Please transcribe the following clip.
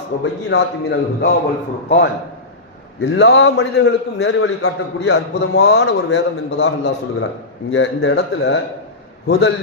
வபையினாத்தி மினல் ஹுதா வல் ஃபுர்கான், எல்லா மனிதர்களுக்கும் நேர்வழி காட்டக்கூடிய அற்புதமான ஒரு வேதம் என்பதாக அல்லாஹ் சொல்கிறான். இங்க இந்த இடத்துல ஹுதல்.